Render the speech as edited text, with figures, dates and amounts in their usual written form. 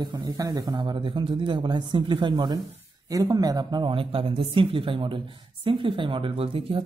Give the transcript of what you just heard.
দেখুন এখানে দেখুন, আবারও দেখুন, যদি দেখো বলা হয় সিম্পলিফাইড মডেল, এরকম ম্যাথ আপনারা অনেক পাবেন যে simplify model. Simplify model বলতে কি হচ্ছে?